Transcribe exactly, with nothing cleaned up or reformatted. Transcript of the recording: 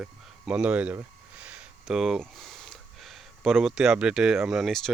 বন্ধ হয়ে যাবে। তো পরবর্তী আপডেটে আমরা নিশ্চয়ই।